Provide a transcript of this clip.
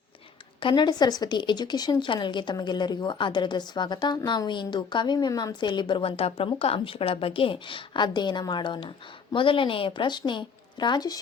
Kannada Saraswati education ಚಾನೆಲ್ಗೆ ತಮಗೆಲ್ಲರಿಗೂ ಆದರದ ಸ್ವಾಗತ. ನಾವು ಇಂದು ಕಾವ್ಯಮೀಮಾಂಸೆಯಲ್ಲಿ ಬರುವಂತಹ ಪ್ರಮುಖ ಅಂಶಗಳ ಬಗ್ಗೆ ಅಧ್ಯಯನ ಮಾಡೋಣ. ಮೊದಲನೆಯ ಪ್ರಶ್ನೆ,.